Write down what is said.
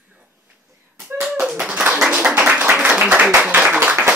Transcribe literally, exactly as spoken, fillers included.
Thank you, thank you.